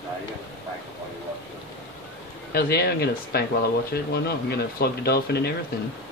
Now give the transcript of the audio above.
No, you're gonna spank it while you watch it. Hells yeah, I'm gonna spank while I watch it. Why not? I'm gonna flog the dolphin and everything.